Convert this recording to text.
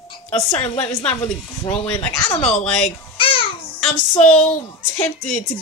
A certain length, it's not really growing. Like, I don't know, like, I'm so tempted to